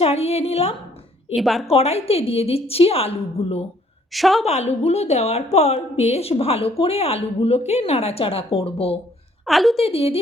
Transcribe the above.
ছাড়িয়ে নিলাম। এবার কড়াইতে দিয়ে দিচ্ছি আলুগুলো। সব আলুগুলো দেওয়ার পর বেশ ভালো করে আলুগুলোকে নাড়াচাড়া করব। আলুতে দিয়ে।